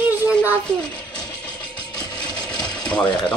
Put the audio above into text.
Siendo azul. Toma, viaje, toma.